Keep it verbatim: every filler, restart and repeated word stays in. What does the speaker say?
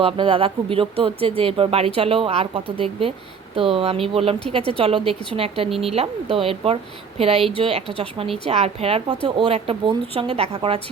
আপনার দাদা খুব বিরক্ত হচ্ছে যে এরপর বাড়ি চলো, আর কত দেখবে। তো আমি বললাম ঠিক আছে চলো, দেখে শুনে একটা নিয়ে নিলাম। তো এরপর ফেরা, এই যে একটা চশমা নিয়েছে। আর ফেরার পথে ওর একটা বন্ধুর সঙ্গে দেখা করা ছিল।